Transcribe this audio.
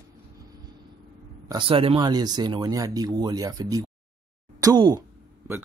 That's why dem always seh, yuh know, when yuh a dig hole, yuh haffi dig two.